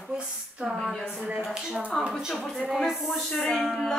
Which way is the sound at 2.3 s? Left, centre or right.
Centre.